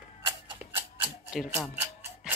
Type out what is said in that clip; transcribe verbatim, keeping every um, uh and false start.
Direkam.